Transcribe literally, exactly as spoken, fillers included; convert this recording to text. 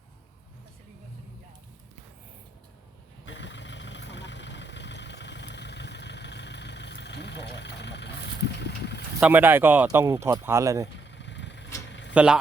ถ้าไม่ได้ก็ต้องถอดพาร์ทเลยเนี่ย สละ